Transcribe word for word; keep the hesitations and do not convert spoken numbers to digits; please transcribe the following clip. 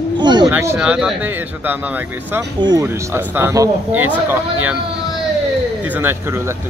Úristen. Megcsináltatni, és utána meg vissza. Úristen. Aztán éjszaka ilyen tizenegy körül lettünk.